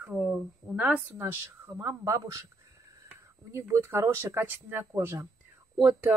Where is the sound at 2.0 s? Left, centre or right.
Right.